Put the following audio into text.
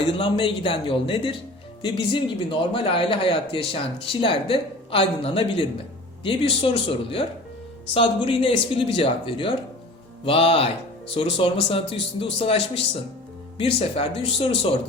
Aydınlanmaya giden yol nedir? Ve bizim gibi normal aile hayatı yaşayan kişiler de aydınlanabilir mi? Diye bir soru soruluyor. Sadhguru yine esprili bir cevap veriyor. Vay, soru sorma sanatı üstünde ustalaşmışsın. Bir seferde 3 soru sordun.